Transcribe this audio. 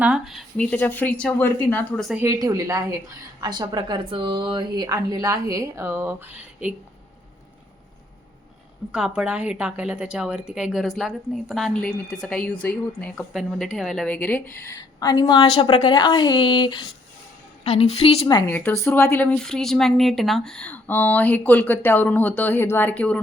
ना मी त्याच्या फ्रीजच्या वरती ना थोडंसं हे ठेवलेलं आहे, अशा प्रकारचं हे आणलेलं आहे. एक कापड आहे टाकायला त्याच्यावरती, काही गरज लागत नाही पण आणले मी, त्याचा काही यूजही होत नाही कप्प्यांमध्ये ठेवायला वगैरे. आणि मग अशा प्रकारे आहे. आणि फ्रीज मॅग्नेट, तर सुरुवातीला मी फ्रीज मॅग्नेट ना हे कोलकात्यावरून होतं, हे द्वारकेवरून.